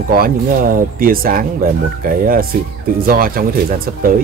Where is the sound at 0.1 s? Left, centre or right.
Right.